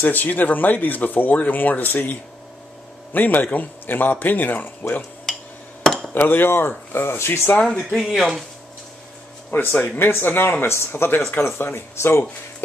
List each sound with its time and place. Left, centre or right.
0.0 s a man's voice: left
6.1 s speech: left
8.0 s speech: centre
9.5 s speech: left